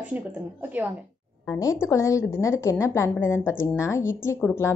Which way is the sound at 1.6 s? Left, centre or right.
Left.